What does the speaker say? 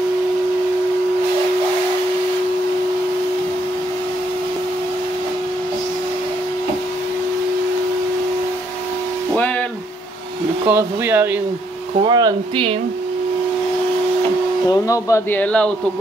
Well, because we are in quarantine, so nobody allowed to